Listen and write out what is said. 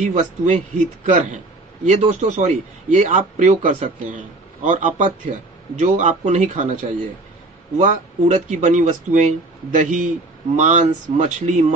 वस्तुएं हितकर हैं। ये दोस्तों सॉरी, ये आप प्रयोग कर सकते हैं। और अपथ्य जो आपको नहीं खाना चाहिए वह उड़द की बनी वस्तुएं, दही, मांस, मछली,